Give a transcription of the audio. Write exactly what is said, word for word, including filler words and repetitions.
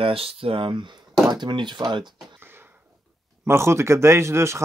Rest um, maakt er me niet zoveel uit. Maar goed, ik heb deze dus.